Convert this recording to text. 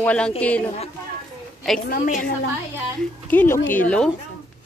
Walang kilo. Ay, mamaya na lang. Kilo, kilo.